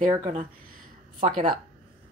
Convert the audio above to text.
They're going to fuck it up.